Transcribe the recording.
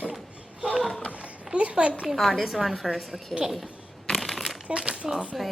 This one too. Oh, this one first. Okay. Okay. โอเค.